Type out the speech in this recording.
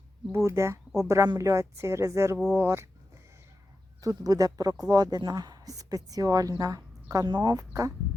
Буде обрамляти цей резервуар. Тут буде прокладена спеціальна канавка.